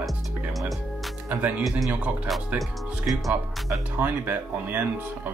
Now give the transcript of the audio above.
To begin with. And then using your cocktail stick, scoop up a tiny bit on the end of